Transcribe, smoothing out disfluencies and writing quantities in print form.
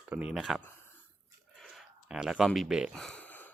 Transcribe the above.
ตัวนี้นะครับ แล้วก็มีเบรก